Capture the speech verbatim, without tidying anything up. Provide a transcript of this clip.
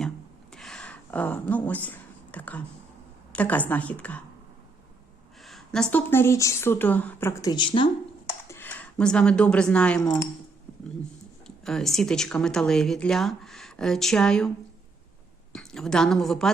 Ну, ось така, така знахідка. Наступна річ суто практична. Ми з вами добре знаємо сіточка металеві для чаю. В даному випадку.